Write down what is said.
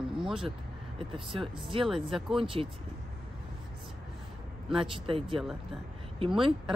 Может это все сделать, закончить начатое дело. Да. И мы